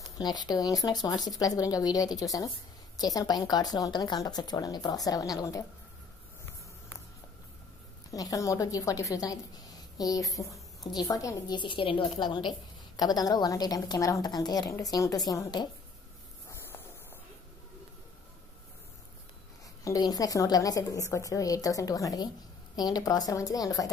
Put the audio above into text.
Next Infinix smart 6 plus గురించి ఒక video అయితే చేశాను, పైన కార్డ్స్లో ఉంటుంది, కాంటే ఒకసారి చూడండి ప్రాసెసర్ అవన్నీ ఎలా ఉంటాయి. Next one Moto G40 fusion అయితే ఈ G40 and G60 రెండు ఒకేలాగా ఉంటాయి, కాకపోతే అందులో 108 MP camera ఉంటుంది అంతే, రెండు same to same ఉంటాయి. And Infinix note 11s అయితే తీసుకోవచ్చు 8200కి, ఎందుకంటే ప్రాసెసర్ మంచిది అండ్ 5.